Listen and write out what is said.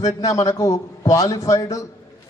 పెట్టినా మనకు క్వాలిఫైడ్.